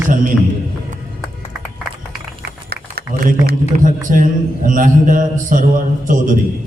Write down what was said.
শারমিন। আমাদের এই কমিটিতে থাকছেন নাহিদা সরওয়ার চৌধুরী।